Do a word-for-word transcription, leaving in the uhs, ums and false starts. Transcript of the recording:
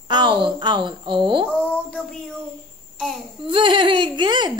Owl, owl, O. O W L. Very good.